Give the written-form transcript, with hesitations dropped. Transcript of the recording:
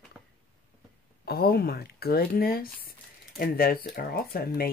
Oh my goodness. And those are also made.